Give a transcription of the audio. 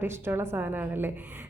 ഇഷ്ടമുള്ള സാധനമാണല്ലേ.